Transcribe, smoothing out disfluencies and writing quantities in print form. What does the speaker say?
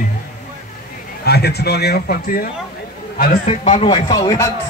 I hit on here in front here. I just take man wife away and.